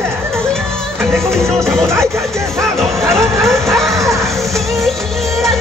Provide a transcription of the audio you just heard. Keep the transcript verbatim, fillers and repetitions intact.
駆け込み乗車も大歓迎。さあ乗った乗った乗った。